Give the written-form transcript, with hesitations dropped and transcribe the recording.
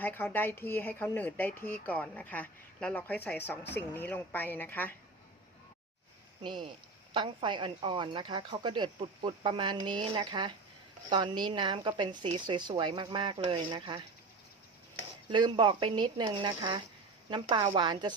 ให้เขาได้ที่ให้เขาหนืดได้ที่ก่อนนะคะ แล้วเราค่อยใส่สองสิ่งนี้ลงไปนะคะ นี่ตั้งไฟอ่อนๆนะคะเขาก็เดือดปุดๆประมาณนี้นะคะ ตอนนี้น้ำก็เป็นสีสวยๆมากๆเลยนะคะ ลืมบอกไปนิดนึงนะคะ น้ำปลาหวานจะ